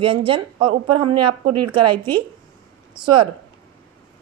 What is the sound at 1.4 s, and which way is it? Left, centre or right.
Speech, right.